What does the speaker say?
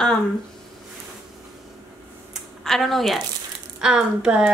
I don't know yet. But